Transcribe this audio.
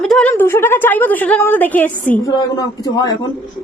আমি তো ভাবলাম 200 টাকা চাইবো, 200 টাকার মধ্যে দেখে এসেছি। 200 টাকা কোনো কিছু হয় এখন?